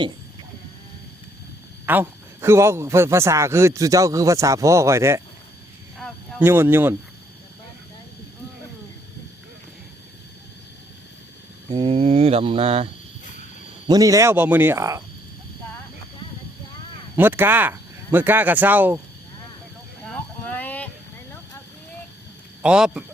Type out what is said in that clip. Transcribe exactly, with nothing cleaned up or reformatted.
เอาคือว่าภาษาคือเจ้าคือภาษาพ่อข่อยแท้ โยนโยน อือดำนา มื้อนี้แล้วบ่มื้อนี้อ่ะ หมดกาหมดกากะเศร้า อ๋อ